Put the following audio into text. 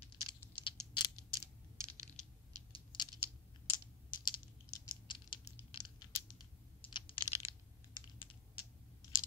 (no speech)